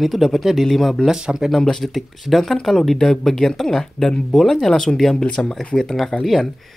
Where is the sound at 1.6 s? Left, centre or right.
Centre.